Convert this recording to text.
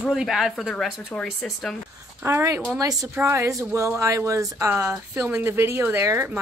Really bad for their respiratory system. Alright, well, nice surprise. While I was filming the video there,